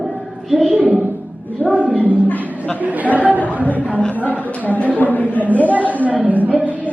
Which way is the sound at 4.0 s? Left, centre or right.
Left.